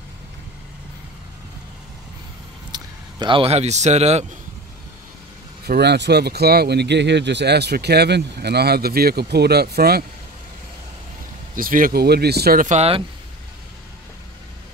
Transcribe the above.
But I will have you set up for around 12 o'clock. When you get here, just ask for Kevin, and I'll have the vehicle pulled up front. This vehicle would be certified.